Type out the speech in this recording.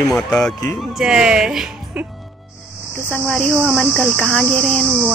माता की जय। तो संगवारी हो, हमन कल कहाँ गे रहेन वो।